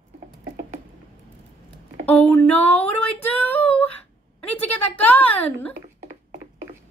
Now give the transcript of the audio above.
Oh no, what do I do? I need to get that gun!